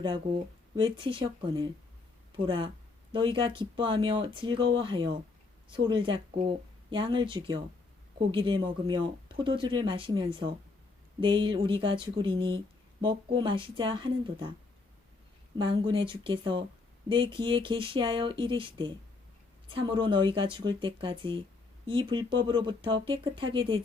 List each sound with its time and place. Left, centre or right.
0.0 s speech: right
15.5 s speech: right